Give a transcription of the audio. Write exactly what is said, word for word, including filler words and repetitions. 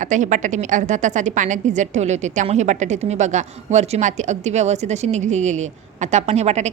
आता हे बटाटे मी अर्धा तास आधी पाण्यात भिजत ठेवले होते, त्यामुळे हे बटाटे तुम्ही बघा वरची माती अगदी व्यवस्थित अशी निघली गेली आहे. आता आपण हे बटाटे.